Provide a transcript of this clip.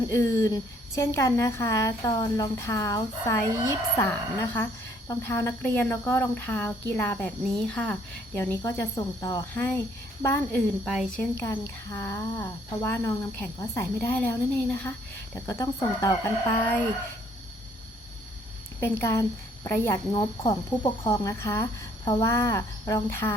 อื่นๆ เช่นกันนะคะ ตอนรองเท้าไซส์23นะคะ รองเท้านักเรียนแล้วก็รองเท้ากีฬาแบบนี้ค่ะ เดี๋ยวนี้ก็จะส่งต่อให้บ้านอื่นไปเช่นกันค่ะ เพราะว่าน้องน้ำแข็งก็ใส่ไม่ได้แล้วนั่นเองนะคะ เดี๋ยวก็ต้องส่งต่อกันไป เป็นการประหยัดงบของผู้ปกครองนะคะ เพราะว่ารองเท้า